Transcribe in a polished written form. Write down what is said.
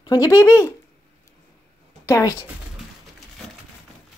Do you want your baby? Garrett.